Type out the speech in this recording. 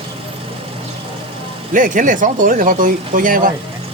เลขเขียนเลขสองตัวเลยเดี๋ยวพอตัวใหญ่ปะ